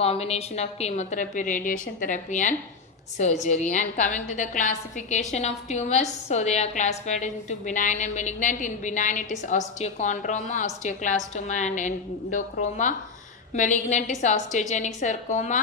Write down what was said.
Combination of chemotherapy, radiation therapy and surgery. And coming to the classification of tumors, so they are classified into benign and malignant. In benign it is osteochondroma, osteoclastoma and endochroma. Malignant is osteogenic sarcoma.